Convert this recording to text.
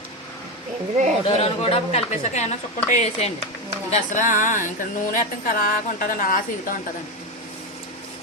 మూడో రోజు కూడా కలిపేసాక ఏమైనా చుక్కుంటే వేసేయండి. ఇంకా అసలు ఇంకా నూనె ఎత్తే ఇంకా అలాగ ఉంటుందండి, అలా సిగుతూ ఉంటుందండి.